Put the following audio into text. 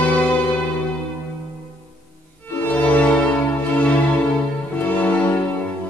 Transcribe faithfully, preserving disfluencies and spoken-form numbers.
(no speech)